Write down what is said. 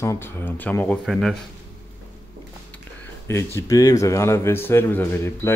Entièrement refait neuf et équipé. Vous avez un lave-vaisselle, vous avez les